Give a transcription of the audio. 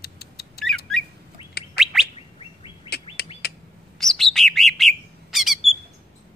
(no speech)